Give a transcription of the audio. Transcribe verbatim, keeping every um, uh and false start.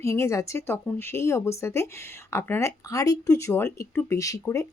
ভেঙে যাচ্ছে, তখন সেই অবস্থাতে আপনারা আর একটু জল একটু বেশি করে।